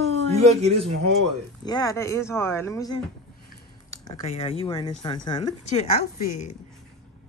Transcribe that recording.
You lucky this one hard. Yeah, that is hard. Let me see. Okay, yeah, you wearing this sun. Look at your outfit.